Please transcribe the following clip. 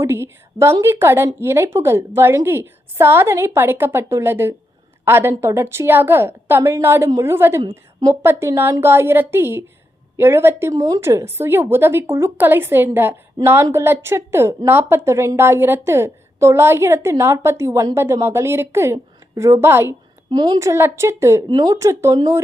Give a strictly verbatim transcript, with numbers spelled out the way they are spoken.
கோடி வங்கி கடன் இணைப்புகள் வழங்கி சாதனை படைக்கப்பட்டுள்ளது. அதன் தொடர்ச்சியாக தமிழ்நாடு முழுவதும் முப்பத்தி நான்காயிரத்தி எழுபத்தி மூன்று சுய உதவி குழுக்களை சேர்ந்த நான்கு லட்சத்து நாற்பத்தி ரெண்டாயிரத்து தொள்ளாயிரத்து நாற்பத்தி ஒன்பது மகளிருக்கு ரூபாய் மூன்று லட்சத்து நூற்று தொண்ணூறு.